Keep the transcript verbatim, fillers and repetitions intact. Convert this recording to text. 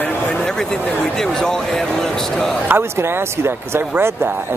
And, and everything that we did was all ad-lib stuff. I was gonna ask you that because I read that.